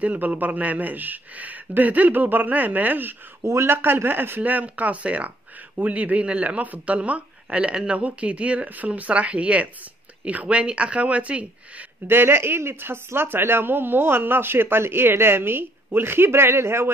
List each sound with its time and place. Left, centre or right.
0.0 s speech: right
3.6 s speech: right
4.4 s speech: right
12.1 s speech: right